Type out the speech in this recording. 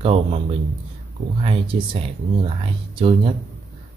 Cầu mà mình cũng hay chia sẻ cũng như là hay chơi nhất.